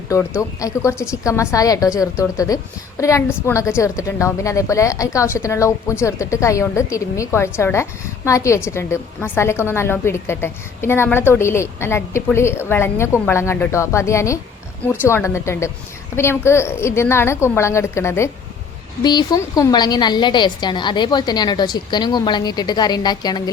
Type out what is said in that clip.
ഇട്ട് കൊടുത്തു. അതിക്ക് കുറച്ച് ചിക്കൻ മസാല കേട്ടോ ചേർത്ത് കൊടുത്തത്. ഒരു 2 സ്പൂണൊക്കെ ചേർത്തിട്ടുണ്ടാവും. പിന്നെ അതേപോലെ അതിക്ക് ആവശ്യത്തിനുള്ള ഉപ്പും ചേർത്തിട്ട് കൈ കൊണ്ട് തിരുമ്മി കുഴച്ചവിടെ മാറ്റി വെച്ചിട്ടുണ്ട്. മസാലയൊക്കെ ഒന്ന് നല്ലോണം പിടിക്കട്ടെ. പിന്നെ നമ്മളെ തൊടിയിലേ നല്ല അടിപൊളി വിളഞ്ഞ കുമ്പളം കണ്ടു കേട്ടോ. അപ്പോൾ അത് ഞാൻ മുറിച്ച് കൊണ്ടുവന്നിട്ടുണ്ട്. അപ്പോൾ നമുക്ക് ഇതിൽ നിന്നാണ് കുമ്പളങ്ങ എടുക്കുന്നത്. ബീഫും കുമ്പളങ്ങി നല്ല ടേസ്റ്റാണ്. അതേപോലെ തന്നെയാണ് കേട്ടോ ചിക്കനും കുമ്പളങ്ങ ഇട്ടിട്ട് കറി ഉണ്ടാക്കുകയാണെങ്കിൽ.